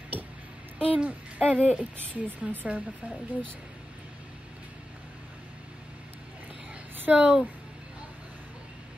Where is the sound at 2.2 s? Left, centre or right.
Right.